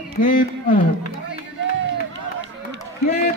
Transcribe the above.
Game over. Game.